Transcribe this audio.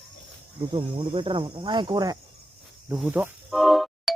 দুটো mood better মতো নাই করে। দেখু তো।